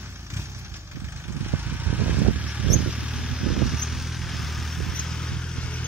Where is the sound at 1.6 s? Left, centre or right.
Centre.